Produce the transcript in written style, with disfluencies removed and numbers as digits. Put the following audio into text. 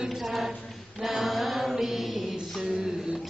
Nami.